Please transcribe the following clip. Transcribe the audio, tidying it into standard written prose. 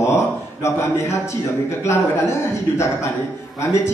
ဒီးပှၤမ့ၢ်ဟးထံၣ်ဒီးမ့ၢ်ကကျါထီၣ်ဝဲဒၣ်လၢဟံၣ်ဒူၣ်တၢ်ကပၤန့ၣ် ပှၤမ့ၢ်ထ